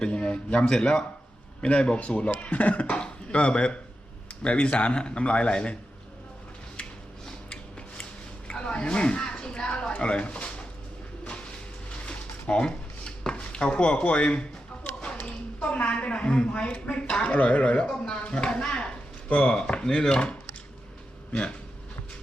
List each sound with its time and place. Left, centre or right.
0.0 s a man's voice: left
8.4 s a sound: left
11.9 s chopping: left
15.3 s a woman's voice: left
17.8 s a woman's voice: left